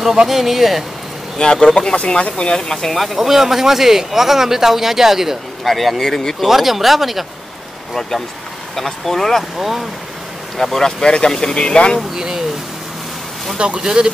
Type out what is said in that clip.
Gerobaknya ini juga ya? Ya, gerobak masing-masing punya masing-masing. Oh, punya masing-masing. Oh, Akang ngambil tahunya aja gitu. Nggak ada yang ngirim gitu. Keluar jam berapa nih, Kang? Keluar jam 9.30 lah. Oh. Nggak beres-beres jam 9. Oh, begini. Mau tahu gejolnya di